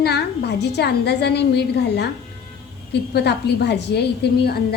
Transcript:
ना भाजीच्या अंदाजाने मीठ घाला, कितपत आपली भाजी आहे. इथे मी अंदाज.